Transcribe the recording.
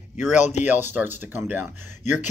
Your LDL starts to come down. Your